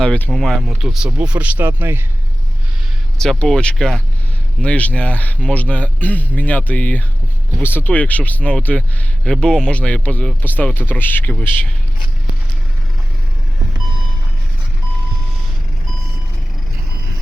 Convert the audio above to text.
Навіть ми маємо тут сабвуфер штатний. Ця полочка нижня, можна міняти її висоту, якщо встановити ГБО, можна її поставити трошечки вище.